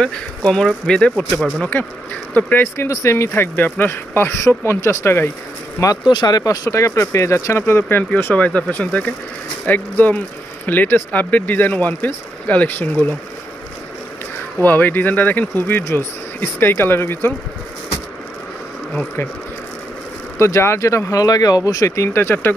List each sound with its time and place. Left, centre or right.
0.0 s speech: centre
1.7 s speech: left
2.9 s speech: left
3.5 s speech: left
6.0 s speech: left
8.1 s speech: left
14.6 s speech: left
20.3 s speech: left